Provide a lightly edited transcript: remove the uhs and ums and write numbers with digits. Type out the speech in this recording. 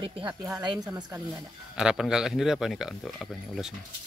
Dari pihak-pihak lain sama sekali nggak ada. Harapan kakak sendiri apa nih, Kak, untuk apa ini ulas ini?